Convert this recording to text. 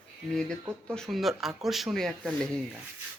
মেয়েদের কত সুন্দর আকর্ষণীয় একটা লেহেঙ্গা।